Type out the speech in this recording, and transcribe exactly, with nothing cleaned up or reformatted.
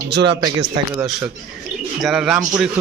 জোড়া প্যাকেজ থাকবে দর্শক, যারা রামপুরি।